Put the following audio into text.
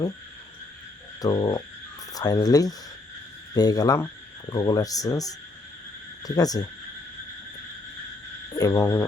তো ফাইনালি পেয়ে গেলাম গুগল অ্যাডসেন্স, ঠিক আছে। এবং